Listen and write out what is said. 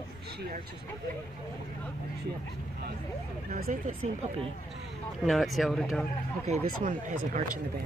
She arches her back. Now, is that that same puppy? No, it's the older dog. Okay, this one has an arch in the back.